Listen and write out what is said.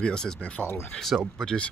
Videos has been following. So, but just